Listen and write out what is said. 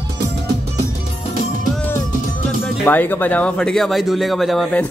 भाई का पजामा फट गया, भाई दूल्हे का पजामा पहन।